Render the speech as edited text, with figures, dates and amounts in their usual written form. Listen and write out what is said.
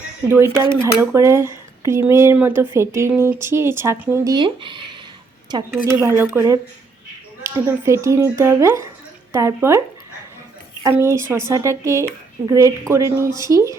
দইটা আমি ভালো করে ক্রিমের মতো ফেটিয়ে নিয়েছি এই ছাঁকনি দিয়ে। ছাঁকনি দিয়ে ভালো করে একদম ফেটিয়ে নিতে হবে। তারপর আমি এই শসাটাকে গ্রেট করে নিয়েছি।